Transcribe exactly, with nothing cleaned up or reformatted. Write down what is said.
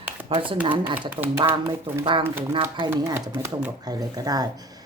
เพราะฉะนั้นอาจจะตรงบ้างไม่ตรงบ้างหรือหน้าไพ่นี้อาจจะไม่ตรงกับใครเลยก็ได้